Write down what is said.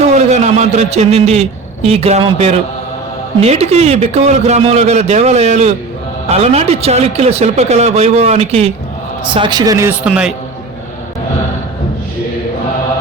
బిక్కవోలుగా నామాంతరం చెందింది ఈ గ్రామం పేరు. నేటికి ఈ బిక్కవోలు గ్రామంలో గల దేవాలయాలు అలనాటి చాళుక్యుల శిల్పకళా వైభవానికి సాక్షిగా నిలుస్తున్నాయి.